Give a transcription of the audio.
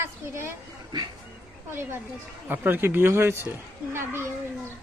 কাজ করে পরিবার দেখি। আপনার কি বিয়ে হয়েছে? না, বিয়ে হয়নি।